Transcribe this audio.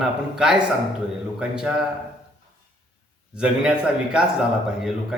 आपण काय सांगतोय? लोकांच्या जगण्याचा विकास झाला पाहिजे. लोकांच्या.